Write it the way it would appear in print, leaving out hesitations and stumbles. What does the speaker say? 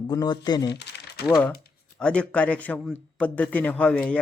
गुणवत्तेने व अधिक कार्यक्षम पद्धतीने व्हावे.